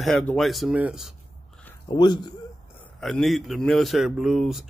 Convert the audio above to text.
Have the white cements. I wish I need the military blues.